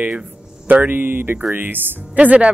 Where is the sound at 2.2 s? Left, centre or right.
Right.